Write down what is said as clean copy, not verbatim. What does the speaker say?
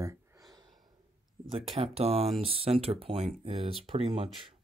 The Kapton's center point is pretty much